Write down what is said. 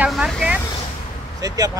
Market. Setiap.